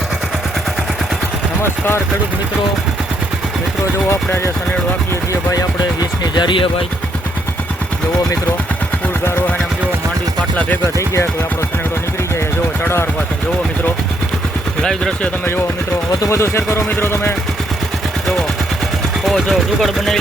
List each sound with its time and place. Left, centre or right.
5.3 s speech: left
10.9 s speech: left
12.8 s speech: left
14.8 s speech: centre
16.3 s speech: left
19.2 s speech: centre